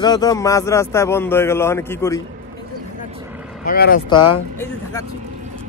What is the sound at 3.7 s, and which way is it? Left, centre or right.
Speech, left.